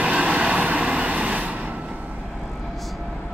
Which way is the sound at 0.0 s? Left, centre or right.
Right.